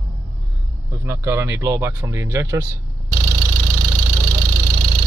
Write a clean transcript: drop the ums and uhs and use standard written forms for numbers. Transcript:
We've not got any blowback from the injectors.